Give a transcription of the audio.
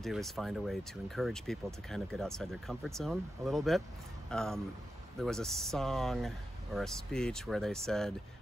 Do is find a way to encourage people to kind of get outside their comfort zone a little bit. There was a song or a speech where they said,